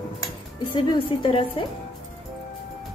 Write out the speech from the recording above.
इसे भी उसी तरह से।